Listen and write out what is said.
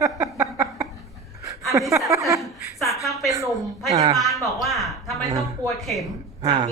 อันนี้สักตั้งเป็นหนุ่มพยาบาลบอกว่าทำไมต้องกลัวเข็ม อ่า